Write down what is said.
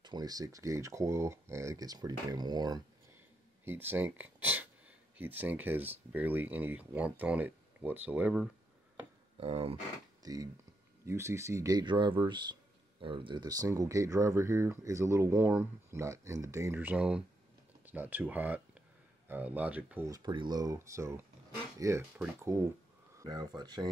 26 gauge coil, and it gets pretty damn warm. Heatsink has barely any warmth on it whatsoever. The UCC gate drivers, or the single gate driver here, is a little warm, not in the danger zone. It's not too hot. Logic pulls pretty low, so yeah, pretty cool. Now if I change